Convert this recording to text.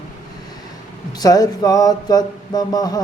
సర్వాత్మమహా.